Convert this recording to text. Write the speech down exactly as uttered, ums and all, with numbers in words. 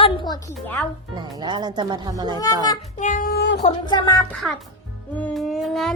ต้นถั่วเขียว ไหนแล้วอลันจะมาทำอะไรต่อ ยังผมจะมาผัดอืมงั้น